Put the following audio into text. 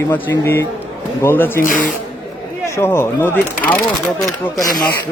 ডিমা চিংড়ি, গলদা চিংড়ি সহ নদীর আরও যত প্রকারের মাছ।